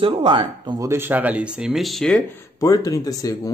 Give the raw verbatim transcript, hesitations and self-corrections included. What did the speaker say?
Celular. Então vou deixar ali sem mexer por trinta segundos.